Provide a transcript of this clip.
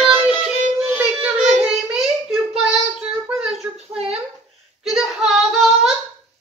Gun i ping, make your hemi, you buy a super, that's your plan. Get a hard on.